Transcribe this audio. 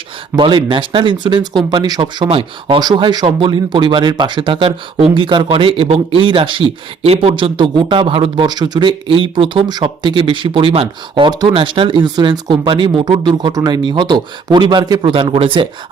বলেন, national insurance company সবসময় অসহায় সম্বলহীন পরিবারের পাশে থাকার অঙ্গীকার করে এবং এই রাশি এ পর্যন্ত গোটা ভারতবর্ষ জুড়ে এই প্রথম সবথেকে বেশি পরিমাণ অর্থ national insurance company motor দুর্ঘটনায় নিহত পরিবারকে প্রদান করেছে।